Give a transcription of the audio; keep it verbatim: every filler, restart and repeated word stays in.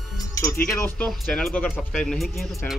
तो ठीक है दोस्तों, चैनल को अगर सब्सक्राइब नहीं किए तो चैनल।